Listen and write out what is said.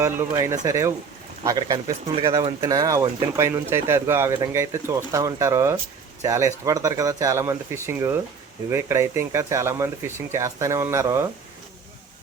వాళ్ళు అయినా సరే అక్కడ కనిపిస్తుంది కదా వంతెన, ఆ వంతెన పై నుంచి అయితే అదిగో ఆ విధంగా అయితే చూస్తూ ఉంటారు. చాలా ఇష్టపడతారు కదా చాలా మంది ఫిషింగ్. ఇదిగో ఇక్కడైతే ఇంకా చాలా మంది ఫిషింగ్ చేస్తానే ఉన్నారు.